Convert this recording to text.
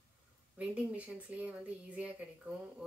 Vending மிஷின்ஸ்லேயே வந்து ஈஸியாக கிடைக்கும்.